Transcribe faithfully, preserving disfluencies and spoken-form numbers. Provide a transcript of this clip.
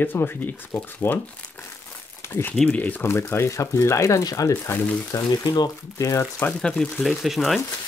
Jetzt nochmal für die Xbox One. Ich liebe die Ace Combat Reihe. Ich habe leider nicht alle Teile, muss ich sagen. Mir fehlt noch der zweite Teil für die PlayStation eins.